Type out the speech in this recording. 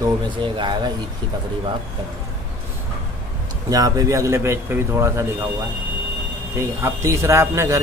दो में से एक आएगा, ईद की तकरीबात करना। यहाँ पे भी अगले पेज पे भी थोड़ा सा लिखा हुआ है, ठीक है। अब तीसरा अपने घर।